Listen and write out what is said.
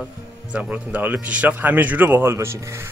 زنبوراتون در حال پیشرفت، همه جوره باحال باشین.